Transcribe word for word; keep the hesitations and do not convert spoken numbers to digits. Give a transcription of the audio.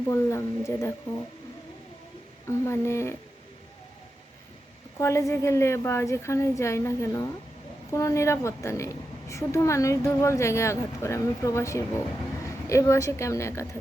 বললাম যে দেখো, মানে কলেজে গেলে বা যেখানে যাই না কেন কোনো নিরাপত্তা নেই, শুধু মানুষ দুর্বল জায়গায় আঘাত করে। আমি প্রবাসীর বউ, এ বয়সে কেমনে একা থাকি?